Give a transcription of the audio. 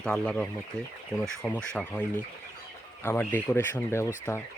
আল্লাহর রহমতে কোনো সমস্যা হয়নি। আমার ডেকোরেশন ব্যবস্থা।